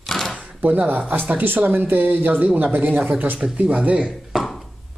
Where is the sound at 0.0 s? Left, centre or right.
Centre.